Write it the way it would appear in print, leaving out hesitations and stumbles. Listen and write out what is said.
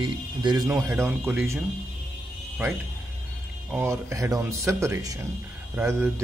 There is no head-on collision, right, or head-on separation. Rather,